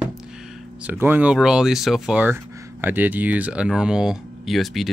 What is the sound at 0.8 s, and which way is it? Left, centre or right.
Speech, centre.